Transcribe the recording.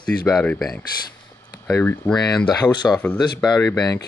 These battery banks. I ran the house off of this battery bank.